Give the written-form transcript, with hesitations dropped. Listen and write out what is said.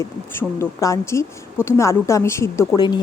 সুন্দর ক্রাঞ্চি। প্রথমে আলুটা আমি সিদ্ধ করে নিয়ে।